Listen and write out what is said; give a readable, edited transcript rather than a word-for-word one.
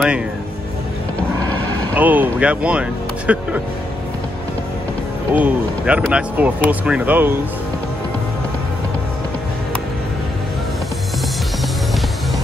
Land. Oh, we got one. Oh, that'd have been nice for a full screen of those.